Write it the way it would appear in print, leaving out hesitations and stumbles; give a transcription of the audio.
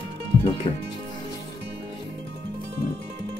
이렇게.